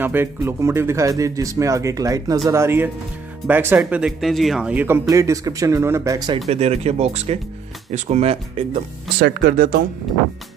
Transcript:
यहाँ पे एक लोकोमोटिव दिखाई दे जिसमें आगे एक लाइट नज़र आ रही है। बैक साइड पे देखते हैं, जी हाँ, ये कंप्लीट डिस्क्रिप्शन इन्होंने बैक साइड पे दे रखी है बॉक्स के। इसको मैं एकदम सेट कर देता हूँ।